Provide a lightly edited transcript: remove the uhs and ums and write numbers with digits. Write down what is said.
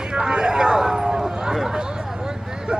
No!